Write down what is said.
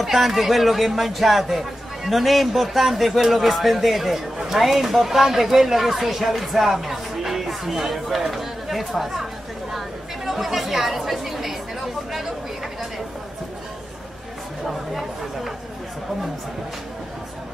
Importante quello che mangiate, non è importante quello che spendete, ma è importante quello che socializziamo. Sì, è vero. Che fate? Se me lo puoi tagliare gentilmente, l'ho comprato qui, capito adesso? Siccome non si capisce.